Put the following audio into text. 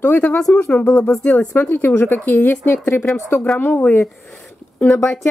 То это возможно было бы сделать. Смотрите уже какие. Есть некоторые прям 100-граммовые набатяги.